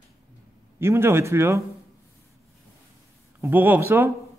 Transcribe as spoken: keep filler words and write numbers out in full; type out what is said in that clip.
이 문장 왜 틀려? 뭐가 없어?